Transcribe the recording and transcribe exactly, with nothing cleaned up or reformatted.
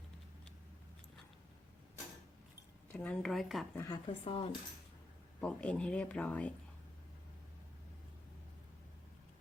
จากนั้นร้อยกลับนะคะเพื่อซ่อน ปมเอ็นให้เรียบร้อย